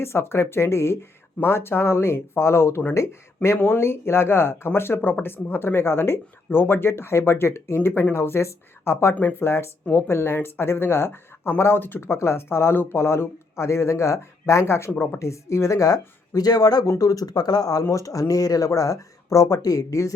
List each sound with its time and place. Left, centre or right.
0.0 s speech: left